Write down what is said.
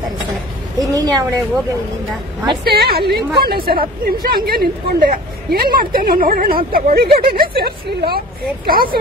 Sir, ಈಗ ನೀನೇ ಅವಳೆ ಹೋಗಿ ಇಲ್ಲಿಂದ. ಮತ್ತೆ ಅಲ್ಲಿ ನಿಂತ್ಕೊಂಡೆ ಸರ್, 10 ನಿಮಿಷ ಹಂಗೆ ನಿಂತ್ಕೊಂಡೆ, ಏನ್ ಮಾಡ್ತೇನೋ ನೋಡೋಣ ಅಂತ. ಒಳಗಡೆನೆ ಸೇರ್ಸ್ಲಿಲ್ಲ ಕ್ಲಾಸ್.